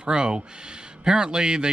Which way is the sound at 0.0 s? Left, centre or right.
Right.